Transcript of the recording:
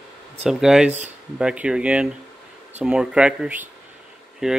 What's up, guys? Back here again. Some more crackers. Here.